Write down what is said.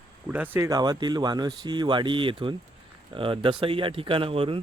कुडासे गावातील वानोशी वाडी येथून दसई या ठिकाणावरून.